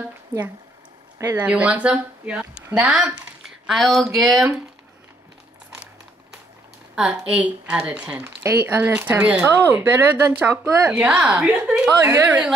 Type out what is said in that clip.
Yeah. I love it. You want some? Yeah. That, I will give a 8 out of 10. 8 out of 10. Really like it. Oh, better than chocolate? Yeah. Really? Oh, you're